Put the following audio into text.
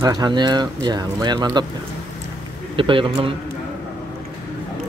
Rasanya ya lumayan mantap ya. Coba ya teman-teman.